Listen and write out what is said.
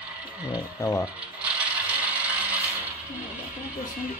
É, olha lá. Dá uma porção de